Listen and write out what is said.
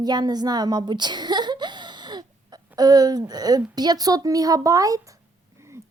Я не знаю, мабуть, 500 мегабайт.